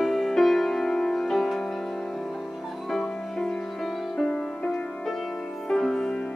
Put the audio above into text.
(no speech)